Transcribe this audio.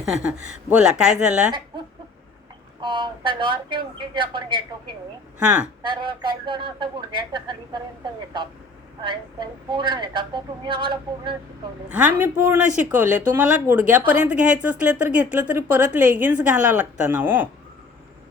बोला, काय झालं? सलवारची उंची जी आपण घेतो की नाही, तर काही जण असं गुडघ्याच्या खालीपर्यंत येतात आणि काही पूर्ण येतात, तर तुम्ही आम्हाला पूर्ण शिकवले. हां, मी पूर्ण शिकवले. तुम्हाला गुडघ्यापर्यंत घ्यायचं असले तर घेतलं तरी परत लेगिन्स घालावं लागतं ना हो.